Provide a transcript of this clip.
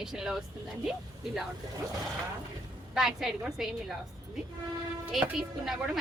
లో వస్తుందండి. ఇలా ఉంటుంది. బ్యాక్ సైడ్ కూడా సేమ్ ఇలా వస్తుంది. ఏది తీసుకున్నా కూడా.